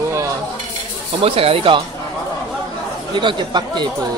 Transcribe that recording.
喎，好唔好食啊？呢個叫北寄貝。